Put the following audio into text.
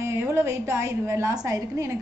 எவ்வளோ வெயிட் ஆயிடுவேன், லாஸ் ஆயிருக்குன்னு எனக்கு.